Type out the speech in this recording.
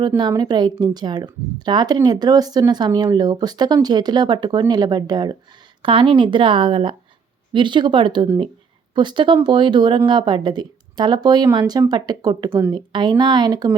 చేకూరుద్దామని ప్రయత్నించాడు. రాత్రి నిద్ర వస్తున్న సమయంలో పుస్తకం చేతిలో పట్టుకొని నిలబడ్డాడు. కానీ నిద్ర ఆగల, విరుచుకుపడుతుంది. పుస్తకం పోయి దూరంగా పడ్డది. తలపోయి మంచం పట్టెకు కొట్టుకుంది. అయినా ఆయనకు.